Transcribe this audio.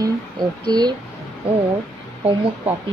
Okay, और homework copy.